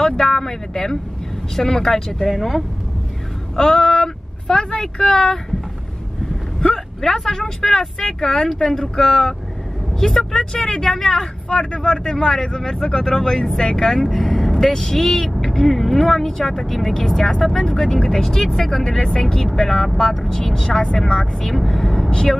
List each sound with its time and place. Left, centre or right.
0.0 s speech: centre
2.1 s speech: centre
3.5 s speech: centre
7.0 s speech: centre
11.4 s speech: left